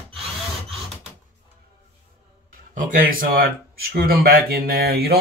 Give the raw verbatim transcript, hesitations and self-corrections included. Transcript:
Okay, so I screwed them back in there. You don't